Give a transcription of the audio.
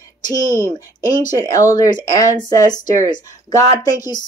Team, ancient elders, ancestors. God, thank you.